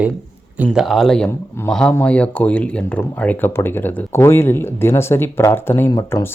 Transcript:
இந்த ஆலயம் மகாமாயா கோயில் என்றும் அழைக்கப்படுகிறது. கோயிலில் தினசரி பிரார்த்தனை மற்றும்